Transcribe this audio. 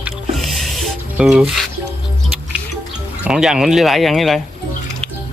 เออ เอาอย่างมันหลายอย่างนี้เลย